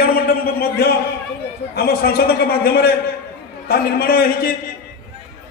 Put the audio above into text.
ମଧ୍ୟ ଆମ ସାଂସଦଙ୍କ ମାଧ୍ୟମରେ ତା ନିର୍ମାଣ ହେଇଛି।